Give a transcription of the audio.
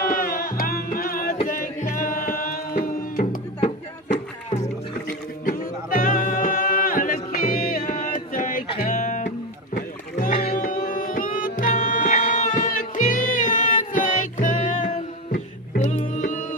Ang achaikha. Kwtal khe achaikha. Kwtal khe achaikha. Kwtal khe achaikha.